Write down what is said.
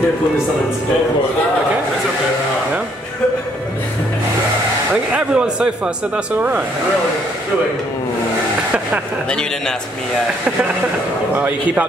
Okay. That's okay. Yeah? I think everyone so far said that's all right. Really? Really? Then you didn't ask me yet. Oh, you keep out.